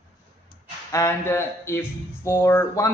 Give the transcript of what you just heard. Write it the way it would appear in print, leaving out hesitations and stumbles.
And if for 1